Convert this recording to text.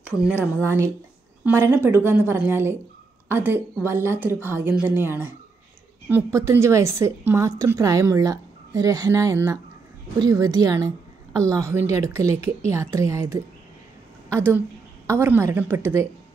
പുണ്യ റമദാനിൽ മരണപ്പെടുക എന്ന് പറഞ്ഞാൽ അത് വല്ലാത്തൊരു ഭാഗ്യം തന്നെയാണ്. 35 വയസ്സ് മാത്രം പ്രായമുള്ള രഹന എന്ന ഒരു യുവതിയാണ് അള്ളാഹുവിന്റെ അടുക്കലേക്ക് യാത്രയായത്. അതും അവർ മരണപ്പെട്ടത്.